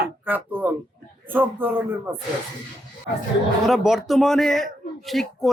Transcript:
কাতল, সব ধরনের মাছ আছে। আমরা বর্তমানে সেই।